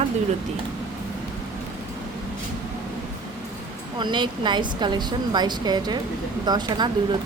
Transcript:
2 রতি। অনেক nice collection, 22 ক্যারেটের 10 আনা 2 রতি।